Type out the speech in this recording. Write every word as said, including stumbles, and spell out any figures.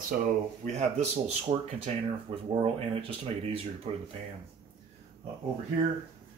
So we have this little squirt container with Whirl in it just to make it easier to put in the pan. Uh, over here,